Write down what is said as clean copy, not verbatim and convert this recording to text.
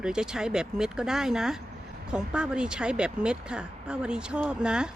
หรือจะใช้แบบเม็ดก็ได้นะ ของป้าวรีใช้แบบเม็ดค่ะ ป้าวรีชอบนะ